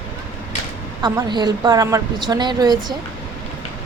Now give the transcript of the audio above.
আমার হেল্পার আমার পিছনে রয়েছে।